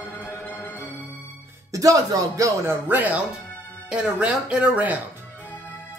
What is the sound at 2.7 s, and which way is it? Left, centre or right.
Speech, right.